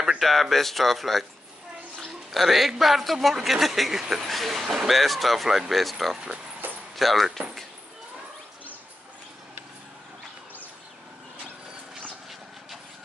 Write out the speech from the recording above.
बेटा, best of luck. अरे एक बार तो मुड़ के देख। Best of luck, best of luck. चलो ठीक है।